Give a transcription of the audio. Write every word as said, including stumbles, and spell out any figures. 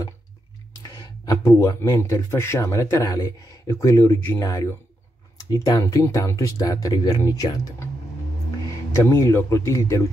A prua, mentre il fasciame laterale è quello originario. Di tanto in tanto è stata riverniciata. Camillo, Clotilde.